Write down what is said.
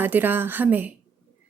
아들아 하매.